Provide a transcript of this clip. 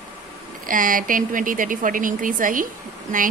10, 20, 30, 40 increase ஆகி 9.